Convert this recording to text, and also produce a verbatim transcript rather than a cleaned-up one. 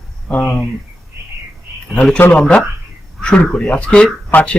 তাহলে চলো আমরা শুরু করি। আজকে পাঠ।